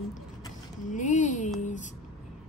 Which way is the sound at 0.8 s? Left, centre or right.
Left.